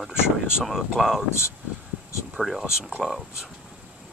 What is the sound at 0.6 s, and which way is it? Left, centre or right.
Speech, centre.